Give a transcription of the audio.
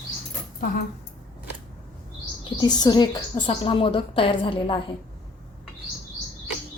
पहा, किती सुरेख असा आपला मोदक तयार झालेला आहे.